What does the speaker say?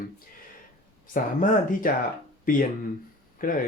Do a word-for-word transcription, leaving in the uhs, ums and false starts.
สามารถที่จะเปลี่ยนก็ได้